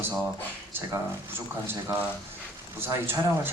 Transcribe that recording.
제가 부족한 제가 무사히 촬영을.